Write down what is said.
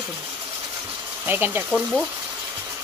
ไปกันจากคนบุ